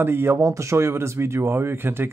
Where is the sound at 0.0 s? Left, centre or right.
Right.